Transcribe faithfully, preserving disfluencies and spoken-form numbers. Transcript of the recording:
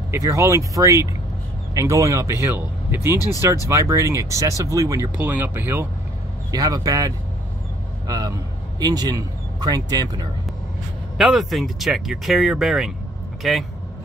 If you're hauling freight and going up a hill, if the engine starts vibrating excessively when you're pulling up a hill, you have a bad um, engine crank dampener. Another thing to check, your carrier bearing, okay?